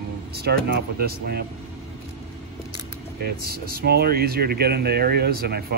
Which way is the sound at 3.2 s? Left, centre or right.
Right.